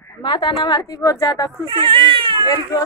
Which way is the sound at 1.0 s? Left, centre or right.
Left.